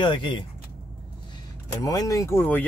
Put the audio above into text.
Qui. Nel momento in cui vogliamo